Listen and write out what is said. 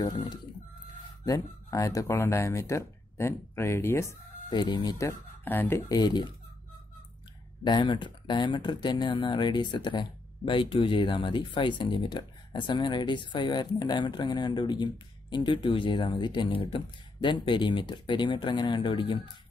പറഞ്ഞിരിക്കുന്നത്. Then ആദ്യത്തെ column diameter, then radius, perimeter and area. Diameter 10 തന്നാൽ റേഡിയസ് എത്രയാണ്? ബൈ 2 ചെയ്താൽ മതി, 5 സെൻറ്റിമീറ്റർ. അതേസമയം റേഡിയസ് 5 ആയിരുന്ന ഡയമീറ്റർ എങ്ങനെ കണ്ടുപിടിക്കും? ഇൻറ്റു 2 ചെയ്താൽ മതി, 10 കിട്ടും. Then perimeter എങ്ങനെ കണ്ടുപിടിക്കും?